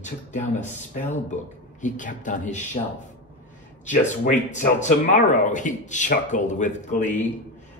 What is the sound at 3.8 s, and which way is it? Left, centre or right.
Speech, left.